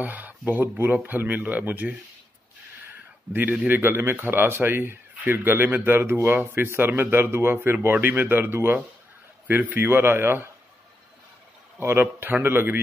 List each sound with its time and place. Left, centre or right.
0.0 s speech: right
3.3 s a man's voice: right
11.8 s a man's voice: right